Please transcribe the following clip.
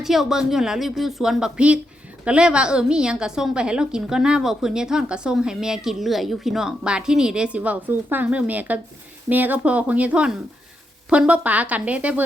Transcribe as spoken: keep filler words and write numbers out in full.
เที่ยวเบิ่งอยู่นั่นล่ะรีวิวสวนบักพริก ก็เลยว่าเออมีหยังก็ส่งไปให้เรากินก็น่าเว้าพื้นยายท่อนก็ส่งให้แม่กินเรื่อยอยู่พี่น้องบาดที่นี่เด้สิเว้าสู่ฟังเด้อแม่ก็แม่ก็พ่อของยายท่อน เพิ่นบ่ปากันเด้แต่เพิ่น